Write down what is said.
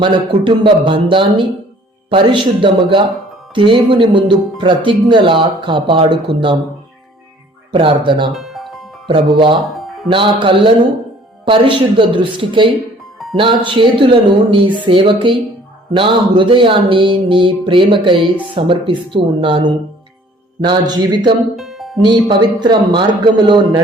మన కుటుంబ బంధాన్ని పరిశుద్ధముగా దేవుని ముందు ప్రతిజ్ఞలా కాపాడుకుందాం. ప్రార్థన. ప్రభువా, నా కళ్ళను పరిశుద్ధ దృష్టికై, నా చేతులను నీ సేవకై, నా హృదయాన్ని నీ ప్రేమకై సమర్పిస్తూ ఉన్నాను. నా జీవితం నీ పవిత్ర మార్గములో.